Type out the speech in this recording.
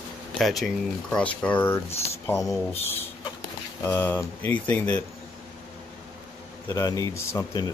Attaching cross guards, pommels, anything that I need something.